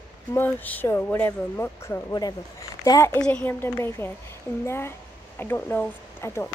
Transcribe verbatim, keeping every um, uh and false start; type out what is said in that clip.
Mercer, whatever, Mercer, whatever. That is a Hampton Bay fan. And that, I don't know, I don't.